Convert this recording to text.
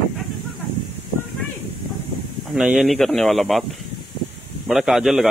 नहीं, ये नहीं करने वाला बात। बड़ा काजल लगा।